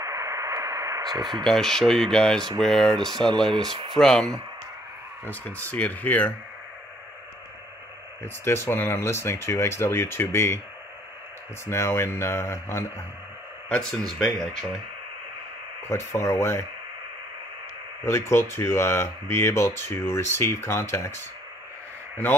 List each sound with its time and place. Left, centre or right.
0.0 s radio: right
1.4 s speech: centre
5.2 s speech: left
8.2 s speech: left
11.6 s speech: left
13.7 s speech: centre
15.9 s speech: left
18.0 s speech: left